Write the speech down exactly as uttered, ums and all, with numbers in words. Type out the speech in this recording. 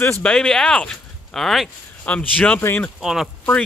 This baby out. All right, I'm jumping on a freaking